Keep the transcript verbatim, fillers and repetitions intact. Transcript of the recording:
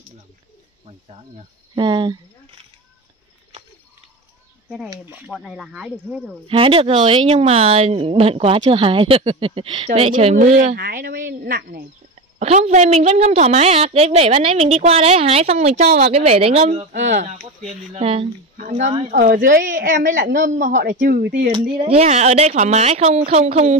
Hoành tráng nhỉ. À. Cái này bọn này là hái được hết rồi. Hái được rồi nhưng mà bận quá chưa hái được. Trời, trời mưa, mưa. Này, hái nó mới nặng này. Không, về mình vẫn ngâm thoải mái à. Cái bể ban nãy mình đi qua đấy, hái xong mình cho vào cái bể đấy ngâm. Ờ. À. Ngâm ở dưới em ấy lại ngâm mà họ lại trừ tiền đi đấy. Thế à, ở đây thoải mái, không không không.